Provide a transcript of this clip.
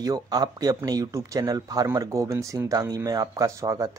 आपके अपने YouTube channel farmer Govind Singh Dangi में आपका स्वागत।